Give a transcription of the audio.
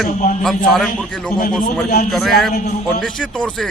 हम सहारनपुर के लोगों को समर्पित कर रहे हैं और निश्चित तौर से।